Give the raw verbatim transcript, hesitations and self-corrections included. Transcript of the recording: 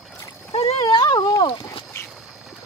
Herere aho.